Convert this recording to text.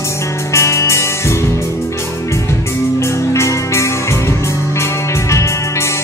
(no speech)